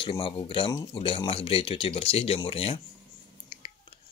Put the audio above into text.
50 gram, udah Mas Bre cuci bersih jamurnya.